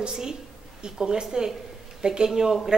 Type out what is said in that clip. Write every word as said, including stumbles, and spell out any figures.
En sí y con este pequeño gran